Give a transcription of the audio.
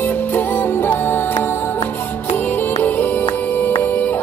깊은 밤 길을.